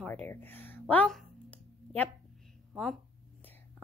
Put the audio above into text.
Harder. Well, yep. Well,